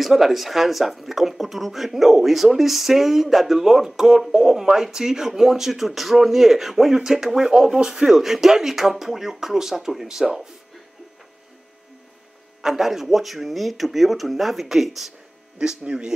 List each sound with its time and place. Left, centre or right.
0.0 s speech: centre
12.6 s speech: centre
15.8 s a man's voice: centre